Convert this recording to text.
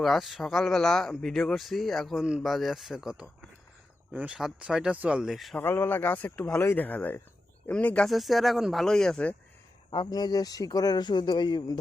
গাছ সকালবেলা ভিডিও করছি, এখন বাজে আসছে কত, 6:44। সকালবেলা গাছ একটু ভালোই দেখা যায়। এমনি গাছের চেহারা এখন ভালোই আছে। আপনি ওই যে শিকড়ের ওষুধ ওই।